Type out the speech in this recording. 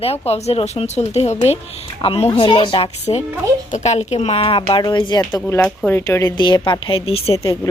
দাও, কবজে রসুন ছুলতে হবে, আম্মু হলো ডাকছে। তো কালকে মা আবার ওই যে এতগুলা খড়ি টড়ি দিয়ে পাঠাই দিছে, তো এগুলো।